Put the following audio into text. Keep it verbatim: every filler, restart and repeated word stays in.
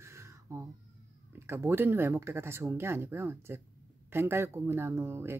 어, 그러니까 모든 외목대가 다 좋은 게 아니고요. 이제 벵갈 고무나무의